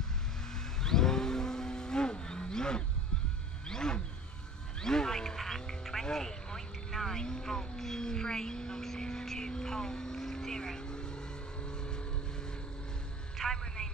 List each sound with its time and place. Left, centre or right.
0.6 s vehicle: centre
4.7 s quack: centre
13.4 s a sound: centre